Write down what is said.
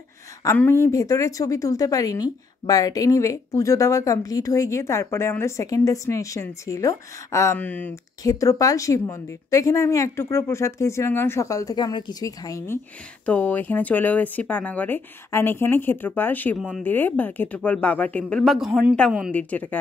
আমি ভেতরের ছবি তুলতে পারিনি, বাট এনিওয়ে পুজো দেওয়া কমপ্লিট হয়ে গিয়ে তারপরে আমাদের সেকেন্ড ডেস্টিনেশন ছিল ক্ষেত্রপাল শিব মন্দির। তো এখানে আমি এক টুকরো প্রসাদ খেয়েছিলাম, কারণ সকাল থেকে আমরা কিছুই খাইনি। তো এখানে চলেও এসেছি পানাগড়ে। অ্যান্ড এখানে ক্ষেত্রপাল শিব মন্দিরে বা ক্ষেত্রপাল বাবা টেম্পল বা ঘন্টা মন্দির যেটাকে।